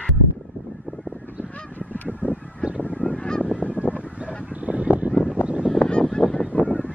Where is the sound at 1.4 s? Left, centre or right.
Right.